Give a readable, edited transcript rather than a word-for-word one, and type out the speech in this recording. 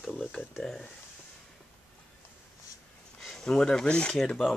A look at that. And what I really cared about